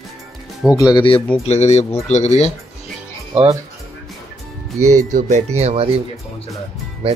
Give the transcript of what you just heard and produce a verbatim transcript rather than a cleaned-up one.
भूख लग रही है, भूख लग रही है, भूख लग रही है। और ये जो बैठी है हमारी ये फोन चला रहे।